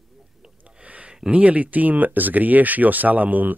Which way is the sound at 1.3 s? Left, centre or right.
Right.